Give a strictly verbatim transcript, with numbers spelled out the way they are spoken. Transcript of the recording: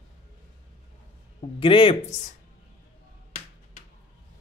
Grapes.